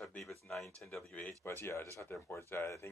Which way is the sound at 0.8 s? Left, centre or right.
Centre.